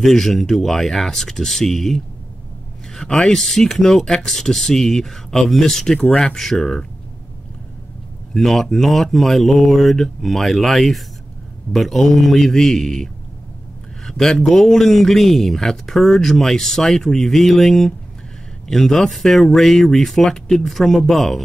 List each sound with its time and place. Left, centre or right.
0.0 s a man's voice: centre
8.3 s speech: centre